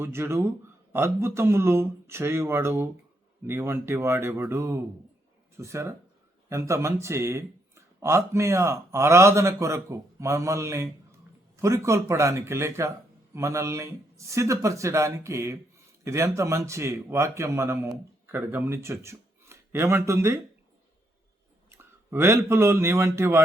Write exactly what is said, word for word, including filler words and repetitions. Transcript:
పూజ్యుడు, అద్భుతములు చేయువాడవు, నీ వంటి వాడెవడు? చూసారా, ఎంత మంచి ఆత్మీయ ఆరాధన కొరకు మమ్మల్ని పురికొల్పడానికి లేక మనల్ని సిద్ధపరచడానికి ఇది ఎంత మంచి వాక్యం మనము ఇక్కడ గమనించవచ్చు. ఏమంటుంది? వేల్పులో నీ వంటి.